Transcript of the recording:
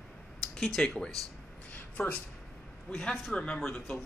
Key takeaways. First, we have to remember that the